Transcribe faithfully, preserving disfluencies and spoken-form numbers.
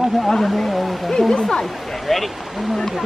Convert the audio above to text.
Hey, this side. Okay, ready?